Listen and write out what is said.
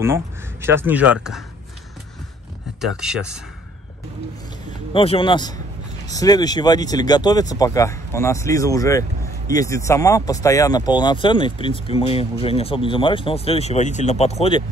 Но сейчас не жарко. Так, сейчас. Ну, в общем, у нас следующий водитель готовится пока. У нас Лиза уже ездит сама, постоянно, полноценно. И, в принципе, мы уже не особо не заморачиваемся. Но вот следующий водитель на подходе.